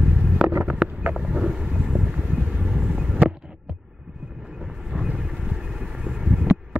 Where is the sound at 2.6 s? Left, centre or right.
Centre.